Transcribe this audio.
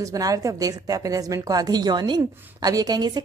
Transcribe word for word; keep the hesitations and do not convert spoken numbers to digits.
बना रहे थे। अब देख सकते हैं आप मेरे हस्बैंड को आ गई यॉर्निंग। अब ये कहेंगे इसे।